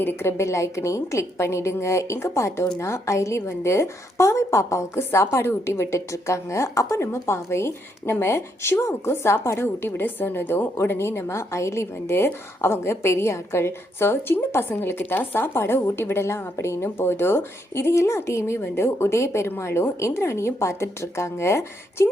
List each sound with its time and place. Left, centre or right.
0.0 s a woman's voice: left